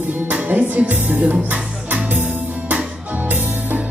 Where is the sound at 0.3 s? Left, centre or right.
Right.